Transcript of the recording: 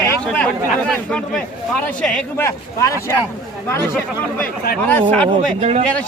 1 रुपये, 1151 रुपये, 1201 रुपये, 1200, 1251 रुपये, 1260 रुपये, 1300.